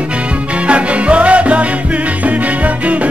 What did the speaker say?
And the birds on your feet seem to come to me.